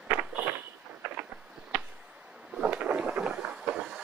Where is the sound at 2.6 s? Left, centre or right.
Right.